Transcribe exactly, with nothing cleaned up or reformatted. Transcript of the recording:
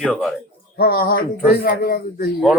করে। হ্যাঁ হ্যাঁ, দেখি, মাঝে মাঝে দেখি।